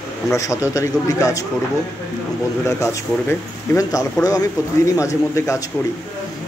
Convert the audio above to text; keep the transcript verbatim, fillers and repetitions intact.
আমরা সতেরো তারিখ অবধি কাজ করব, বন্ধুরা কাজ করবে। ইভেন তারপরেও আমি প্রতিদিনই মাঝে মধ্যে কাজ করি।